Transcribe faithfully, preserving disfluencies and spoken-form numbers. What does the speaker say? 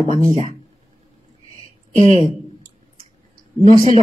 Como amiga. Eh, no se lo